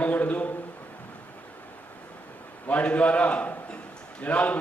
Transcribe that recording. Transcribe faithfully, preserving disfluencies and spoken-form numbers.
కూడదు. వాటి ద్వారా జనాలు.